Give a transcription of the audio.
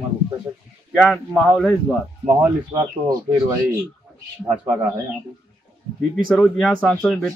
Gupta sir. क्या माहौल है इस बार? माहौल इस बार तो फिर वही भाजपा का है यहाँ पे। बीपी सरोज यहाँ सांसद।